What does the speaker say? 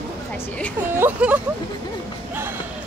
사실.